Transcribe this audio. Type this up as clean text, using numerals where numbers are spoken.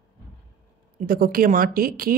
இந்த கொக்கியை மாட்டி.